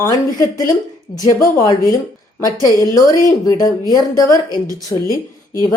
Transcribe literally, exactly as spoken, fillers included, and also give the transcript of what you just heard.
ஆன்மீகத்திலும் ஜெப வாழ்விலும் மற்ற எல்லோரையும் விட உயர்ந்தவர் என்று சொல்லி இவர்.